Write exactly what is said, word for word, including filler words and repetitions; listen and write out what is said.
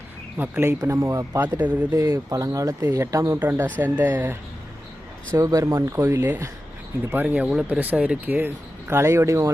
மக்களை, இப்போ நம்ம பார்த்துட்டு இருக்கிறது பழங்காலத்து எட்டாம் நூற்றாண்டை சேர்ந்த சிவபெருமான் கோவில். இது பாருங்கள், எவ்வளோ பெருசாக இருக்குது. கலை வடிவம்.